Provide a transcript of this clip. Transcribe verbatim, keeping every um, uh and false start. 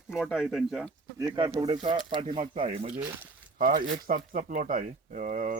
Plot आहे त्यांच्या एक आठवड्याचा पाठीमागचा आहे, म्हणजे हा एक सातचा प्लॉट आहे. अं,